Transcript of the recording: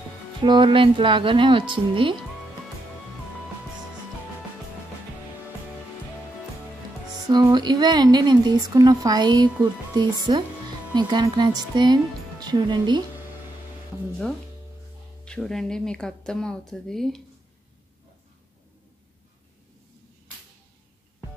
Floor length లాగానే వచ్చింది. So ఇవే అండి నేను తీసుకున్న 5 కుర్తీస్. మీకు కనుక నచ్చితే చూడండి ఉందో చూడండి, మీకు అర్థం అవుతుంది.